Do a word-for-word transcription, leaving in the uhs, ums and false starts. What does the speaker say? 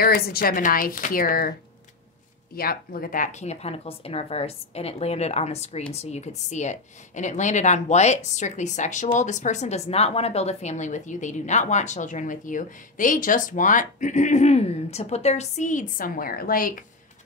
There is a Gemini here. Yep, look at that. King of Pentacles in reverse. And it landed on the screen so you could see it. And it landed on what? Strictly sexual. This person does not want to build a family with you. They do not want children with you. They just want to put their seed somewhere. Like,